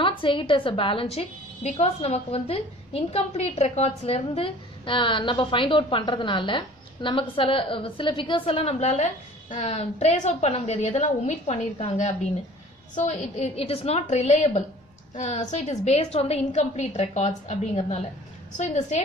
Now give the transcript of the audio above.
Not say it as a balance sheet because நமக்கு வந்து incomplete ரெக்கார்ட்ஸ்லேருந்து நம்ம ஃபைண்ட் out பண்ணுறதுனால நமக்கு சில ஃபிகர்ஸ் எல்லாம் நம்மளால ட்ரேஸ் அவுட் பண்ண முடியாது, எதெல்லாம் ஒமிட் பண்ணியிருக்காங்க அப்படின்னு. So it is not reliable. So it is based on the incomplete records அப்படிங்கிறதுனால. ஸோ இந்த ஸ்டேட்.